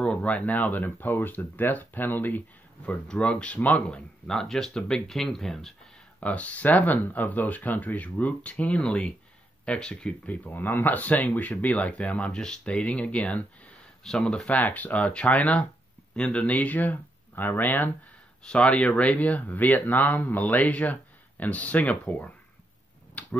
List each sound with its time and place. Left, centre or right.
0.0 s speech: left
3.1 s speech: centre
4.3 s speech: centre
6.1 s speech: left
14.0 s speech: centre
14.5 s speech: left
18.4 s speech: centre
23.2 s tick-tock: left